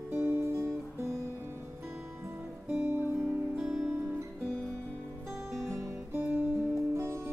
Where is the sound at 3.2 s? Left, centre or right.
Centre.